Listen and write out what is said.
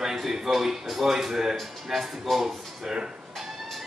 Trying to avoid the nasty balls there.